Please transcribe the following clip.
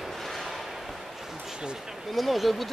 Non, non, non, je vous.